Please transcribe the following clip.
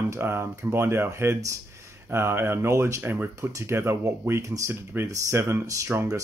Combined our heads, our knowledge, and we've put together what we consider to be the 7 strongest